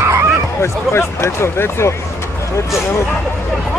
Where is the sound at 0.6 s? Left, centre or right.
Left.